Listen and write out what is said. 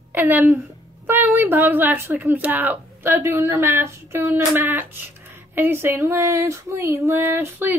And then finally Bobby Lashley comes out. They're doing their match. And he's saying, Lashley, Lashley.